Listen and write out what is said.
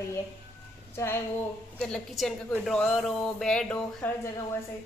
है, चाहे वो मतलब किचन का कोई ड्रॉयर हो, बेड हो, हर जगह वो ऐसे।